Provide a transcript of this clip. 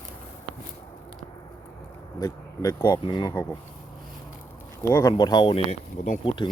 ได้กอบหนึ่งเนาะครับผม กูว่าคันบ่เฒ่านี่บ่ต้องพูดถึง